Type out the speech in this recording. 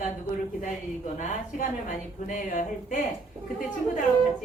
누구를 기다리거나 시간을 많이 보내야 할 때 그때 친구들하고 같이.